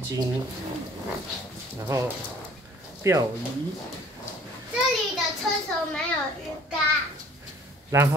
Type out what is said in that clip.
巾，然后钓鱼。这里的厕所没有浴缸。然后。